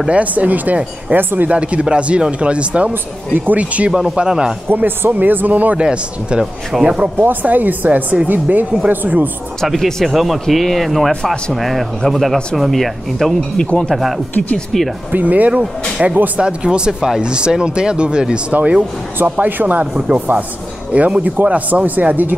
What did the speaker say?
Nordeste, a gente tem essa unidade aqui de Brasília, onde que nós estamos, e Curitiba, no Paraná. Começou mesmo no Nordeste, entendeu? Show. E a proposta é isso, é servir bem com preço justo. Sabe que esse ramo aqui não é fácil, né? O ramo da gastronomia. Então me conta, cara, o que te inspira? Primeiro é gostar do que você faz, isso aí não tenha dúvida disso. Então eu sou apaixonado por que eu faço. Eu amo de coração e sem de